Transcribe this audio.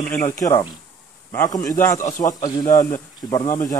مستمعينا الكرام، معكم إذاعة أصوات أزيلال في برنامج.